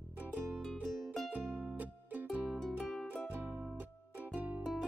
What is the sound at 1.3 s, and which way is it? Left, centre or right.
Music, right.